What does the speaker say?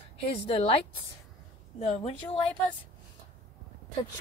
Here's the lights, the windshield wipers, touch.